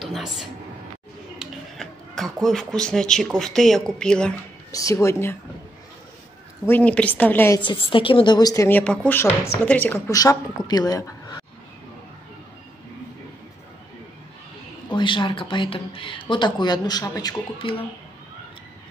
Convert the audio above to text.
У нас. Какое вкусное чикофте я купила сегодня. Вы не представляете, с таким удовольствием я покушала. Смотрите, какую шапку купила я. Ой, жарко, поэтому вот такую одну шапочку купила.